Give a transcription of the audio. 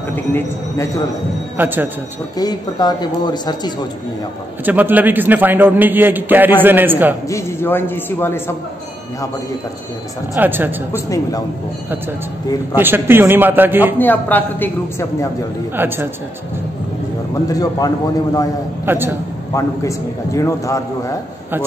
प्राकृतिक नेचुरल है। अच्छा। और कई प्रकार के वो रिसर्चेज हो चुकी हैं यहाँ पर। अच्छा, मतलब ही किसने फाइंड आउट नहीं किया है कि क्या रीजन है इसका? जी, ONGC वाले सब यहाँ पर ये कर चुके हैं रिसर्च। अच्छा। कुछ नहीं मिला उनको। अच्छा। तेल ये शक्ति होनी माता की अपने आप प्राकृतिक रूप से अपने आप जल रही है। अच्छा। और मंदिर जो पांडवों ने बनाया है। अच्छा। पांडव के समय का जीर्णोद्धार जो है।